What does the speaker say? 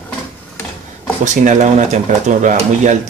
Cocínala a una temperatura muy alta.